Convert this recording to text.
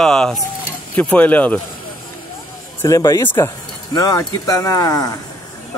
O que foi, Leandro? Você lembra a isca? Não, aqui tá na...